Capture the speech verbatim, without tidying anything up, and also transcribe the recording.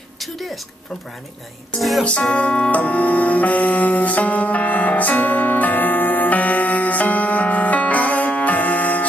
Two disc from Brian McKnight. So amazing, so crazy. I